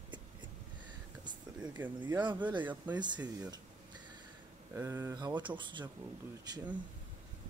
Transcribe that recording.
Kastırıyor kendini. Ya böyle yatmayı seviyor. Hava çok sıcak olduğu için.